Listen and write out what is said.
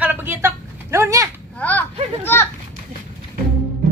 Kalau begitu, nuhun nya. Oh, good luck.